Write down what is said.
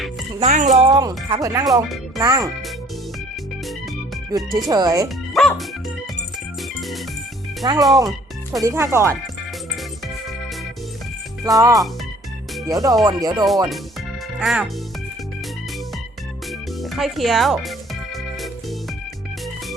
นั่งลงพาเพิร์นนั่งลง นั่ง หยุดเฉยๆ นั่งลง สวัสดีค่ะก่อน รอ เดี๋ยวโดน เดี๋ยวโดน อ้าว ค่อยๆเคี้ยว